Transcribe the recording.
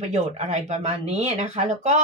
ประโยชน์อะไรประมาณนี้นะคะ แล้วก็